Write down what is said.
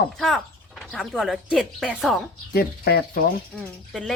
ชอบสามตัวเหรอ782 782 เป็นเล